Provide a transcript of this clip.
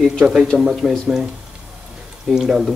1/4 चम्मच मैं इसमें हींग डाल दूँगा।